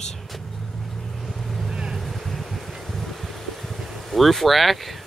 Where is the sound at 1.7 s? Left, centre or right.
Right.